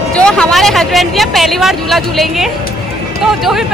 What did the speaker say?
जो हमारे हस्बैंड जी पहली बार झूला झूलेंगे, तो जो भी।